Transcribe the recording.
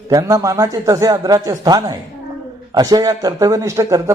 त्यांना मानाचे तसे आदराचे स्थान आहे. अशा या कर्तव्यनिष्ठ.